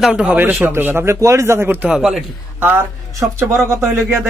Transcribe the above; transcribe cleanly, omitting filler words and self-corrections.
দামটা হবে, এটা সত্য কথা। আপনার কোয়ালিটি যাচাই করতে হবে। কোয়ালিটি। আর সবচেয়ে বড় কথা হলো গিয়ে।